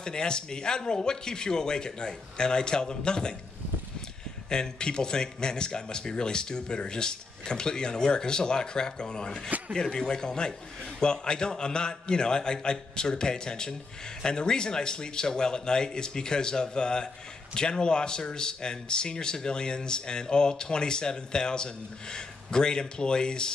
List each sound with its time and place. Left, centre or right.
0.0 s speech: left
4.5 s speech: centre